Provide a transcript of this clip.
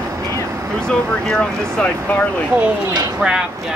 Who's over here on this side? Carly. Holy crap,